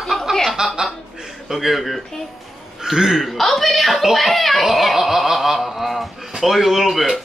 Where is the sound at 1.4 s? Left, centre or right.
Centre.